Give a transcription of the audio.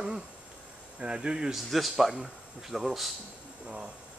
And I do use this button, which is a little